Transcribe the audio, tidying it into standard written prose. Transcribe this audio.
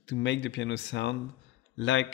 to make the piano sound like